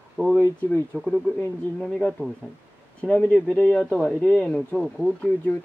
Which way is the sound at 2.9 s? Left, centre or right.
Centre.